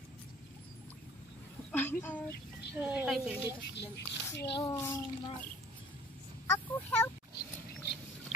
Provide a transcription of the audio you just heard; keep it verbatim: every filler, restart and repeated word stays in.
Okay. Ay, baby. Ako help.